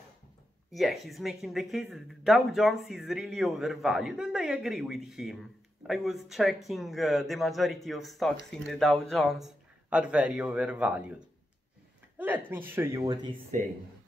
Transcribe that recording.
Yeah, he's making the case that the Dow Jones is really overvalued, and I agree with him. I was checking the majority of stocks in the Dow Jones are very overvalued. Let me show you what he's saying.